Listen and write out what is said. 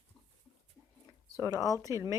Sonra 6 ilmek.